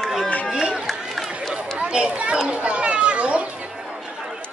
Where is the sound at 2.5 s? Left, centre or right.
Right.